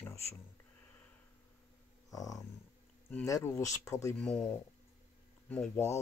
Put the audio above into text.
And nettle's probably more wild.